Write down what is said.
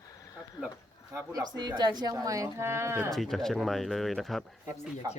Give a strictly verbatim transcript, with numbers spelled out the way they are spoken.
ถ้าผู้หลักถ้าผู้หลัก เอฟ ซี จากเชียงใหม่ค่ะ เอฟ ซี จากเชียงใหม่เลยนะครับ เอฟ ซี จาก